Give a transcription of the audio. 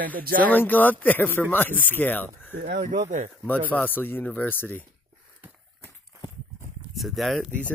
Someone go up there for my scale. Yeah, go up there. Mudfossil University. So these